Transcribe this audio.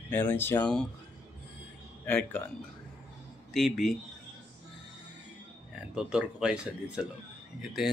Meron siyang aircon, TV. Yan, tuturo ko kayo sa dito sa loob. Ito yung